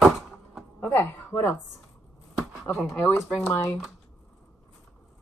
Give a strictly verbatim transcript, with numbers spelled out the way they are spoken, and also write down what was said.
Okay, what else? Okay, I always bring my